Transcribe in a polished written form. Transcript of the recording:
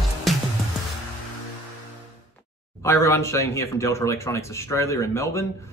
Hi everyone, Shane here from Delta Electronics Australia in Melbourne.